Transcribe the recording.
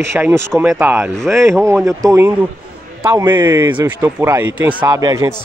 Deixa aí nos comentários. Ei, Rony, eu tô indo tal mês, eu estou por aí. Quem sabe a gente se